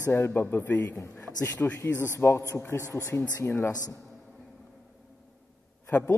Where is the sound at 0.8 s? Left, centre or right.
Left.